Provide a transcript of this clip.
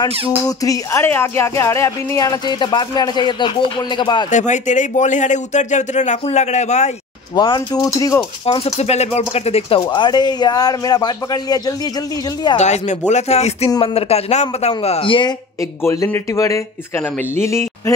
1 2 3। अरे आगे आगे, अरे अभी नहीं आना चाहिए था, बाद में आना चाहिए था गो बोलने के बाद। अरे भाई तेरे ही बॉल है, अरे उतर जा, तेरा नाखून लग रहा है भाई। 1 2 3 गो। कौन सबसे पहले बॉल पकड़ते देखता हूँ। अरे यार मेरा भाई पकड़ लिया, जल्दी जल्दी जल्दी। गाइस मैं बोला था इस तीन बंदर का आज नाम बताऊंगा। ये एक गोल्डन रिट्रीवर है, इसका नाम है लिली। अरे।